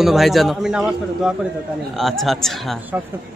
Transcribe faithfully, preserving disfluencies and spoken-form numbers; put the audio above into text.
কোনো ভাই জানো। আমি নামাজ পড়ে দোয়া করে তো। আচ্ছা আচ্ছা। সব।